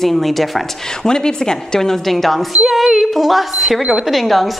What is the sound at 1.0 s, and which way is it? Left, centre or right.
A woman's voice, centre.